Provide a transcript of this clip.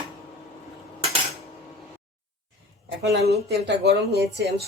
এখন আমি তেলটা গরম হয়েছে, আমি।